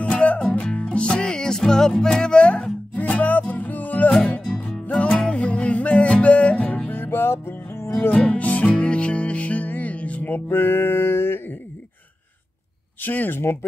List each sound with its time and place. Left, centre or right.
0.0 s music: left
2.9 s music: left
4.1 s music: centre
5.3 s music: left
6.9 s music: left
8.1 s music: left
13.0 s speech: left
13.4 s speech: left